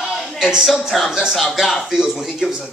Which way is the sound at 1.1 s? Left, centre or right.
Centre.